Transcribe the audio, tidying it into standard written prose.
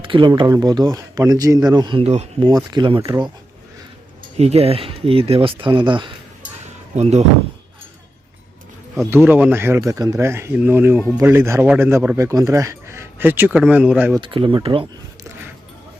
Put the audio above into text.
Kilometre ಅನ್ಬೋದು. ಪಣಜಿಯಿಂದನೂ ಒಂದು 30 kilometre. ಹೀಗೆ ಈ ದೇವಸ್ಥಾನದ ಒಂದು ದೂರವನ್ನು ಹೇಳಬೇಕಂದ್ರೆ, ಇನ್ನು ನೀವು ಹುಬ್ಬಳ್ಳಿ ಧಾರವಾಡದಿಂದ ಬರಬೇಕು ಅಂದರೆ ಹೆಚ್ಚು ಕಡಿಮೆ 150 ಕಿಲೋಮೀಟ್ರು.